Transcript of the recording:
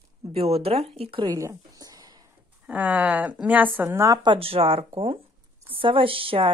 Бедра и крылья. Мясо на поджарку с овощами.